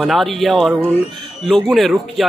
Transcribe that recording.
मना रही है और उन लोगों ने रुख किया।